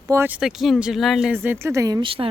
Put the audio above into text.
Bu ağaçtaki incirler lezzetli de yemişler.